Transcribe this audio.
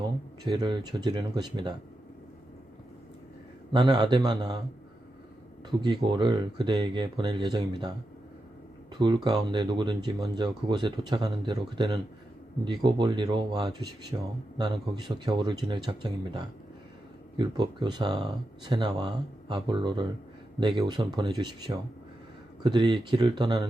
죄를 저지르는 것입니다. 나는 아데마나 두기고를 그대에게 보낼 예정입니다. 둘 가운데 누구든지 먼저 그곳에 도착하는 대로 그대는 니고볼리로 와 주십시오. 나는 거기서 겨울을 지낼 작정입니다. 율법교사 세나와 아볼로를 내게 우선 보내주십시오. 그들이 길을 떠나는